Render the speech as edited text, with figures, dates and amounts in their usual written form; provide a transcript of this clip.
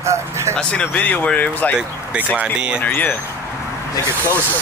I seen a video where it was like they climbed in there, yeah. They could close it.